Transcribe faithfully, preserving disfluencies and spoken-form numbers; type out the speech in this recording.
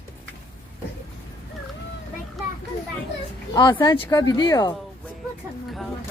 Bekle ben. Aa, sen çıkabiliyor. Çık bakalım.